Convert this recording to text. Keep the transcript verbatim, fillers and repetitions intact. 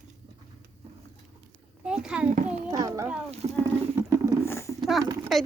Peb khaws.